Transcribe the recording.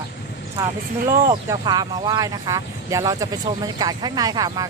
ชาวพิษณุโลกจะพามาไหว้นะคะ เดี๋ยวเราจะไปชมบรรยากาศข้างในค่ะมา